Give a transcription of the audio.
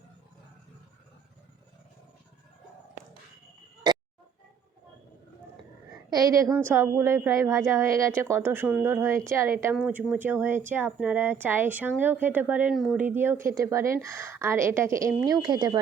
এই দেখুন সবগুলোই প্রায় ভাজা হয়ে গেছে, কত সুন্দর হয়েছে। আর এটা মুচমুচেও হয়েছে। আপনারা চায়ের সঙ্গেও খেতে পারেন, মুড়ি দিয়েও খেতে পারেন, আর এটাকে এমনিও খেতে পারেন।